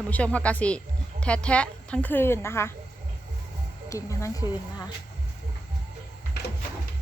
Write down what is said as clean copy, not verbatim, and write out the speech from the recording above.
านผู้ชมเขากะสิแทะแทะทั้งคืนนะคะ กินกันทั้งคืนนะคะ